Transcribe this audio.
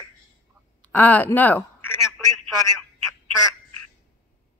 No. Can you please turn?